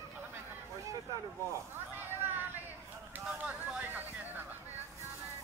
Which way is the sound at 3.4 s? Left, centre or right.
Centre.